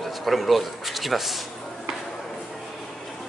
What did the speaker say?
これもローズくっつきます。